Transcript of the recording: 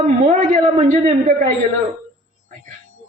मळ गेला म्हणजे नेमकं काय गेलं? ऐका.